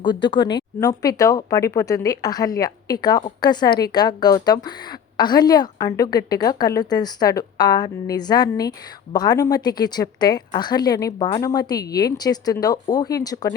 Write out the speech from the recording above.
గుద్దుకొని నొప్పితో పడిపోతుంది అహల్య. ఇక ఒక్కసారిగా గౌతమ్ అహల్య అంటూ గట్టిగా కళ్ళు తెరుస్తాడు. ఆ నిజాన్ని భానుమతికి చెప్తే అహల్యని భానుమతి ఏం చేస్తుందో ఊహించుకొని.